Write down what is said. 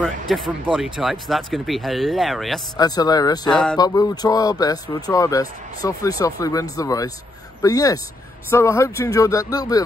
We're at different body types. That's going to be hilarious. That's hilarious, yeah. But we'll try our best. We'll try our best. Softly, softly wins the race. But yes, so I hope you enjoyed that little bit of